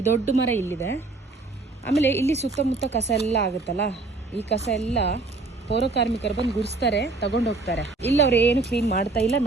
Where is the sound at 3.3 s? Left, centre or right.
Left.